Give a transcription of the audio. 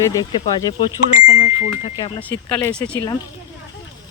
দেখতে পাওয়া যায়, প্রচুর রকমের ফুল থাকে। আমরা শীতকালে এসেছিলাম।